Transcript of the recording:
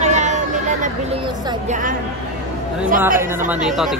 Kaya nila nabili yung sa dyan. Ano yung mga kainan naman dito?